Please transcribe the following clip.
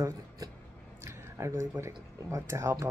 I really want to help them.